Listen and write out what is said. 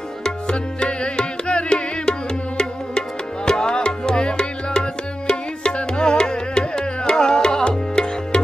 سٹیا ای غریب نوں، ایہہ وی لازمی سنیہا۔